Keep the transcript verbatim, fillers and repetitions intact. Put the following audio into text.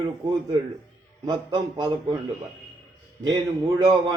కూతుళ్ళు, మొత్తం పదకొండు మంది. నేను మూడో.